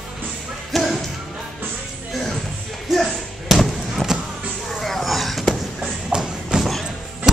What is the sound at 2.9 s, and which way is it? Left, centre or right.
Basketball bounce, centre.